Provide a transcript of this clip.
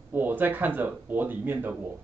我在看着我里面的我。